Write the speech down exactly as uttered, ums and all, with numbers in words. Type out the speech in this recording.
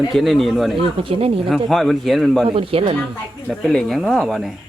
พิ่นเขียนในนี่นวนี่ เออเพิ่นเขียนในนี้แล้วจะ ห้อยเพิ่นเขียนมันบ่นี่ เพิ่นเขียนแล้วนี่ แล้วเป็นเลขหยังเนาะบ่นี่